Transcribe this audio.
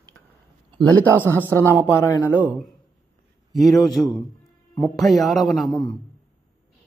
లలితా సహస్రనామ పారాయణలో ఈరోజు 36వ నామం.